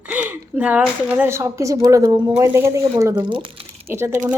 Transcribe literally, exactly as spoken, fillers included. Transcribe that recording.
দাঁড়াও, তোমাদের সব কিছু বলে দেবো, মোবাইল দেখে দেখে বলে দেবো। এটাতে কোনো।